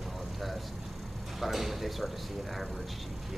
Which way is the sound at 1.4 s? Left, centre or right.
Centre.